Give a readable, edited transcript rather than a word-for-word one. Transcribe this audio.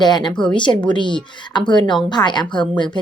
ดนอำเภอวิเชียรบุรีอำเภอหนองไผ่อำเภอเมืองเพ